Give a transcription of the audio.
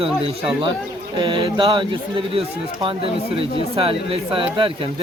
Döndü inşallah. Daha öncesinde biliyorsunuz pandemi süreci, sel vesaire derken.